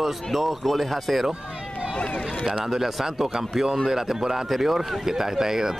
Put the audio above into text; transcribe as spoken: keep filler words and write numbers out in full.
Dos goles a cero, ganándole al Santo, campeón de la temporada anterior, que está, está